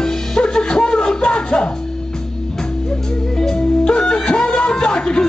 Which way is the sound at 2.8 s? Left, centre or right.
Centre.